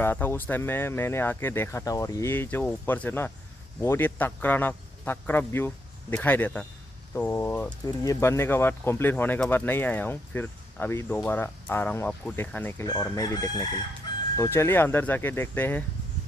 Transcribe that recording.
रहा था उस टाइम में मैंने आके देखा था और ये जो ऊपर से ना बहुत ही तकड़ा तकड़ा व्यू दिखाई देता। तो फिर ये बनने के बाद, कंप्लीट होने के बाद नहीं आया हूँ, फिर अभी दोबारा आ रहा हूँ आपको दिखाने के लिए और मैं भी देखने के लिए। तो चलिए अंदर जाके देखते हैं।